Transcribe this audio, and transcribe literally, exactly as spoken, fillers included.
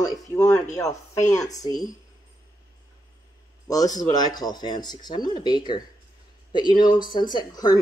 If you want to be all fancy, well, this is what I call fancy because I'm not a baker. But you know, Sunset Gourmet.